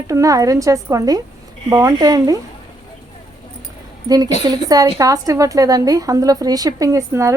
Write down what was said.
ఉన్న ఐరన్ చేసుకోండి, బాగుంటాయండి. దీనికి సిల్క్ శారీ కాస్ట్ ఇవ్వట్లేదండి, అందులో ఫ్రీ షిప్పింగ్ ఇస్తున్నారు.